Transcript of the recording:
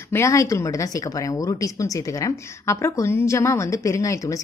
மிளகாய் தூள் மட்டும் தான் சேர்க்க போகிறேன். 1 டீஸ்பூன் சேர்த்துக்கிறேன். அப்புறம் கொஞ்சமாக வந்து பெருங்காயத்தூளும்.